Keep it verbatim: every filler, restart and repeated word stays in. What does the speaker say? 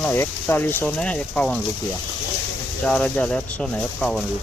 એકતાલીસો ને એકાવન રૂપિયા, ચાર હજાર એકસો ને એકાવન રૂપિયા.